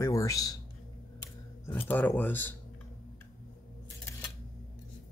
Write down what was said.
Way worse than I thought it was.